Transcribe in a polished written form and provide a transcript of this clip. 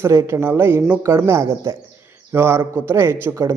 ರೇಟಿನೆಲ್ಲ ಇನ್ನೂ ಕಡಿಮೆ ಆಗುತ್ತೆ. ವ್ಯವಹಾರಕ್ಕೆ ಕೂತ್ರೆ ಹೆಚ್ಚು ಕಡಿಮೆ.